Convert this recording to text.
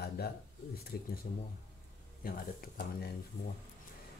Ada listriknya semua, yang ada tekanannya ini semua.